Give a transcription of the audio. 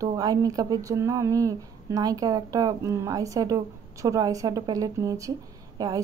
তো আই মেকআপের জন্য আমি নাইকার একটা আইশ্যাডো, ছোটো আইশ্যাডো প্যালেট নিয়েছি। এই আই